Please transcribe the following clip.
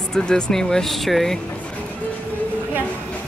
The Disney Wish Tree. Yeah.